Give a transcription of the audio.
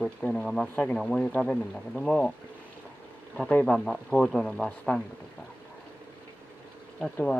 っていうのが真っ先に思い浮かべるんだけども、例えばフォードのマスタングとか、あとは